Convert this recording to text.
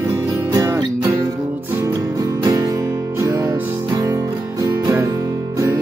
Unable to just let.